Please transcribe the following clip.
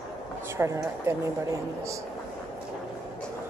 Let's try to not get anybody in this.